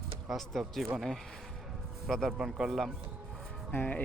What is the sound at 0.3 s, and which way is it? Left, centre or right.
Speech, centre.